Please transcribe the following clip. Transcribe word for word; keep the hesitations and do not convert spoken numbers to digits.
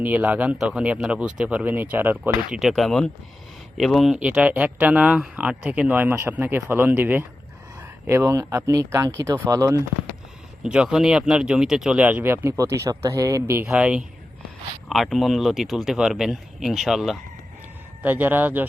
নিয়ে লাগান, তখনই আপনারা বুঝতে পারবেন এই চারার কোয়ালিটিটা কেমন। এবং এটা একটানা আট থেকে নয় মাস আপনাকে ফলন দিবে এবং আপনি কাঙ্ক্ষিত ফলন যখনই আপনার জমিতে চলে আসবে, আপনি প্রতি সপ্তাহে বিঘায় আট মণ লতি তুলতে পারবেন ইনশাল্লাহ। তাই যারা।